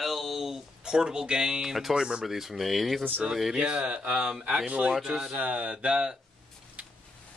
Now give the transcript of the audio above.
Portable games. I totally remember these from the 80s, early 80s. Yeah, actually, Watches? That.